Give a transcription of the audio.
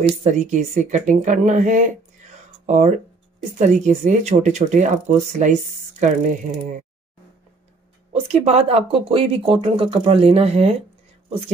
इस तरीके से कटिंग करना है और इस तरीके से छोटे छोटे आपको स्लाइस करने हैं। उसके बाद आपको कोई भी कॉटन का कपड़ा लेना है। उसके